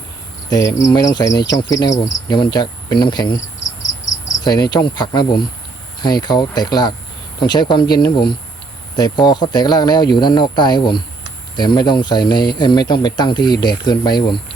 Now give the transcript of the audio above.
แต่ไม่ต้องใส่ในช่องฟิตนะครับผมเดี๋ยวมันจะเป็นน้ำแข็ง ใส่ในช่องผักนะครับผม ให้เขาแตกรากต้องใช้ความเย็นนะผม แต่พอเขาแตกรากแล้วอยู่ด้านนอกได้ครับผม แต่ไม่ต้องใส่ในไม่ต้องไปตั้งที่แดดเกินไปครับผม